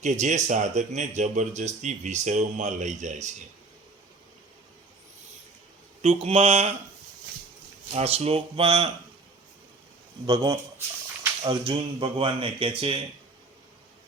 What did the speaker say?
કે જે સાધકને જબરજસ્તી વિષયોમાં લઈ જાય છે. ટૂંકમાં આ શ્લોકમાં ભગવાન અર્જુન ભગવાનને કહે છે.